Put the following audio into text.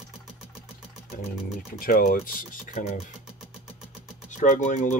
And you can tell it's kind of struggling a little.